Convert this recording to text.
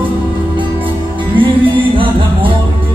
Mi vida de amor.